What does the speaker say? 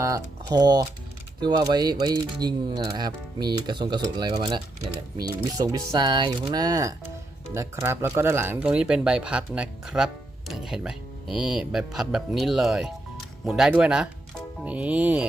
ฮอที่ว่าไว้ยิงนะครับ มีกระสุนอะไรประมาณนั้นเนี่ยมี missile อยู่ข้างหน้า นะครับ แล้วก็ด้านหลังตรงนี้เป็นใบพัดนะครับนี่เห็นไหมนี่ใบพัดแบบนี้เลย หมุนได้ด้วยนะ นี่